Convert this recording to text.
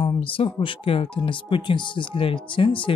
Kanalımıza hoş geldiniz. Bugün sizler için.